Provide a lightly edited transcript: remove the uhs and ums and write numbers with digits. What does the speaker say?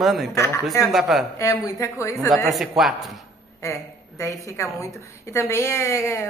Então por isso que não dá pra. É muita coisa, né? Não dá pra ser quatro. É, daí fica muito. E também é.